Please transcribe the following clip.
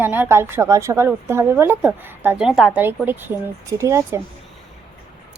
আর কাল সকাল সকাল উঠতে হবে বলে তো, তার জন্য তাড়াতাড়ি করে খেয়ে নিচ্ছি, ঠিক আছে।